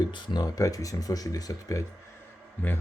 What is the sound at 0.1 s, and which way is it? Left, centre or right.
Speech, left.